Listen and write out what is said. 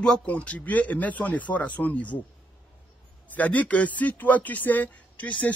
Doit contribuer et mettre son effort à son niveau. C'est-à-dire que si toi, tu sais.